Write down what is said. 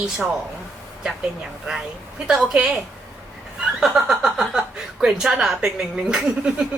2จะเป็นอย่างไร พี่เตอร์โอเค เกวนชานาเต็งหนึ่งหนึ่ง.